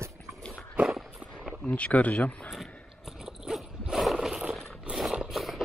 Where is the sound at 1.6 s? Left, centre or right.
Centre.